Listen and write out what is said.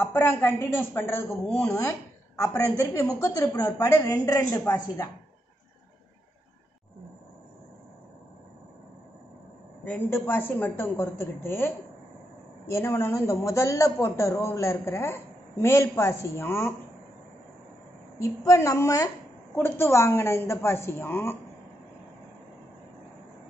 அப்புறம் கண்டினியூஸ் பண்ணுறதுக்கு 3, அப்புறம் திருப்பி முக்கு திருப்பின ஒரு பாடு 2 2 பாசி தான். 2 பாசி மட்டும் கொறுத்துக்கிட்டு என்ன பண்ணணும், இந்த முதல்ல போட்ட ரோவில் இருக்கிற மேல் பாசியும் இப்போ நம்ம கொடுத்து வாங்கின இந்த பாசியும்.